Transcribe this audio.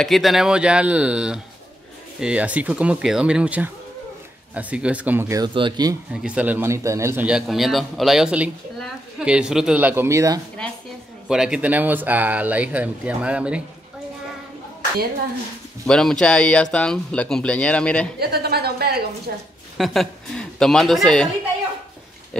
Aquí tenemos ya el... así fue como quedó, miren mucha. Así es como quedó todo aquí. Aquí está la hermanita de Nelson ya comiendo. Hola, Jocelyn. Hola. Que disfrutes la comida. Gracias. Por aquí tenemos a la hija de mi tía Maga, miren. Hola. Bueno, mucha, ahí ya están la cumpleañera, miren. Yo estoy tomando un vergo, mucha. Tomándose. Una solita yo.